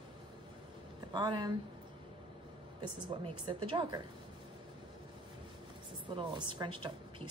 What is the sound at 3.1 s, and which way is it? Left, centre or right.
Speech, centre.